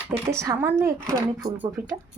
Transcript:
এতে সামান্য একটু আমি ফুলকপিটা।